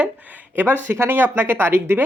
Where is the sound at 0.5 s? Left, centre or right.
Right.